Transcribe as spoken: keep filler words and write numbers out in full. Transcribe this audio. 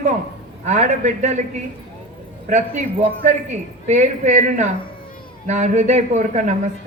ఆడబిడ్డలకి, ప్రతి ఒక్కరికి పేరు పేరున నా హృదయపూర్వక నమస్కారం.